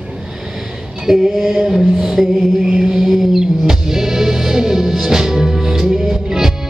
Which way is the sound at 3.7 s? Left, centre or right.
Centre.